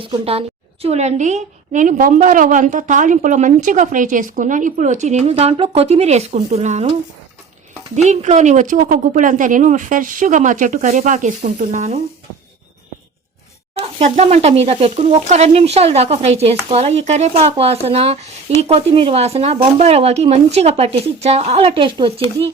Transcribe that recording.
చేసుకుంటాను. చూడండి, నేను బొంబాయి రవ్వ అంతా తాలింపులో మంచిగా ఫ్రై చేసుకున్నాను. ఇప్పుడు వచ్చి నేను దాంట్లో కొత్తిమీర వేసుకుంటున్నాను. దీంట్లోని వచ్చి ఒక గుప్పుడంతా నేను ఫ్రెష్గా మా చెట్టు కరివేపాకు వేసుకుంటున్నాను. పెద్ద మంట మీద పెట్టుకుని ఒక్క 2 నిమిషాల దాకా ఫ్రై చేసుకోవాలి. ఈ కరివేపాకు వాసన, ఈ కొత్తిమీర వాసన బొంబాయి రవ్వకి మంచిగా పట్టేసి చాలా టేస్ట్ వచ్చింది.